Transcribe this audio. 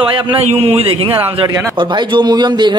तो भाई अपना you movie देखेंगे आराम से बैठ के ना। और भाई जो मूवी हम देख रहे